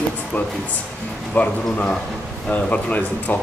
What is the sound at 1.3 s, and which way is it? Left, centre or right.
Speech, left.